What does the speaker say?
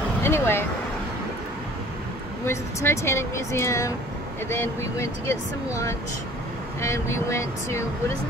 Anyway, we went to the Titanic Museum, and then we went to get some lunch, and we went to, what is the